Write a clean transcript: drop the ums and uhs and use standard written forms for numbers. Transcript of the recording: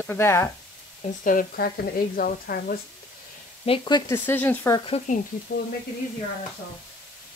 For that, instead of cracking the eggs all the time. Let's make quick decisions for our cooking, people, and make it easier on ourselves.